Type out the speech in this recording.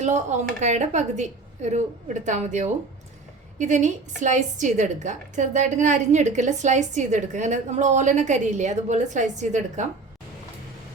ഓമക്കായുടെ പകുതി ഒരു എടുത്താൽ മതിയാവും. ഇതിനി സ്ലൈസ് ചെയ്തെടുക്കുക. ചെറുതായിട്ട് ഇങ്ങനെ അരിഞ്ഞെടുക്കില്ല, സ്ലൈസ് ചെയ്തെടുക്കുക. അങ്ങനെ നമ്മൾ ഓലനൊക്കെ അരിയില്ലേ, അതുപോലെ സ്ലൈസ് ചെയ്തെടുക്കാം.